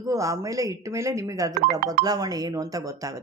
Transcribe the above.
ಆಮೇಲೆ ಇಟ್ಟ ಮೇಲೆ ನಿಮಗೆ ಅದ್ರದ್ದು ಬದಲಾವಣೆ ಏನು ಅಂತ ಗೊತ್ತಾಗುತ್ತೆ.